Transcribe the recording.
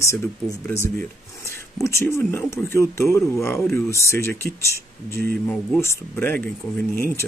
Do povo brasileiro. Motivo não porque o touro áureo seja kitsch, de mau gosto, brega, inconveniente,